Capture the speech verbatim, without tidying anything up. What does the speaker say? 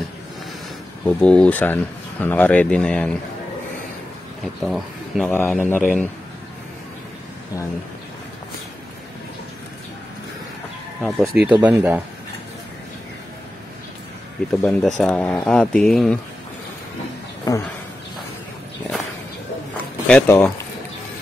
Bubuhusan. Naka-ready na yan. Ito, naka ano na rin. Yan. Tapos dito banda, dito banda sa ating ah, yan. Ito.